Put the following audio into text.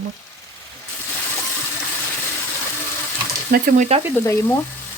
На цьому етапі додаємо